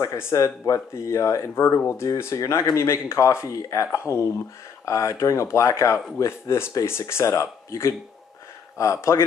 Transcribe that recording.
Like I said, what the inverter will do, so you're not going to be making coffee at home during a blackout with this basic setup. You could plug it